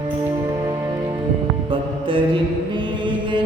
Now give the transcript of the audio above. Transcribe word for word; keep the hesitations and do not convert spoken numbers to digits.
பக்தரின்.